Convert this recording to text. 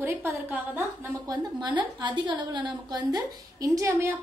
குறைப்பதற்காக தான் நமக்கு வந்து மணல் அதிக அளவுல நமக்கு வந்து இன்றியமையா.